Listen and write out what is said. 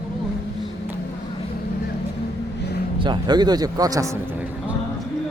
자, 여기도 지금 꽉 찼습니다. 여기.